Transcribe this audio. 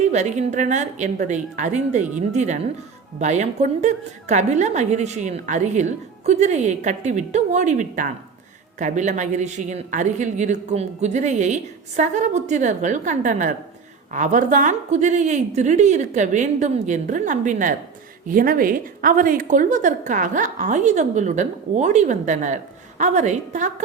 வருகின்றனர் என்பதை அறிந்த இந்திரன் பயம் கொண்டு கபில மகரிஷியின் அருகில் குதிரையை கட்டிவிட்டு ஓடிவிட்டான். கபில மகரிஷியின் அருகில் இருக்கும் குதிரையை சகரபுத்திரர்கள் கண்டனர். அவர்தான் குதிரையை திருடி இருக்க வேண்டும் என்று நம்பினர். எனவே அவரை கொல்வதற்காக ஆயுதங்களுடன் ஓடி வந்தனர். அவரை தாக்க